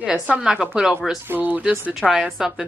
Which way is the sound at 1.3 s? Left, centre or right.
Right.